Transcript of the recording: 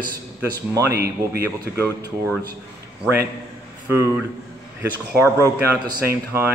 This money will be able to go towards rent, food. His car broke down at the same time.